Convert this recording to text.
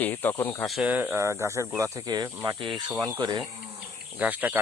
তখন ঘাসের গোড়া থেকে মাটি সমান করে ঘাসটা।